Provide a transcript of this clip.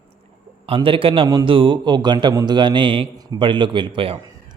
అందరికన్నా ముందు ఓ గంట ముందుగానే బడిలోకి వెళ్ళిపోయాం.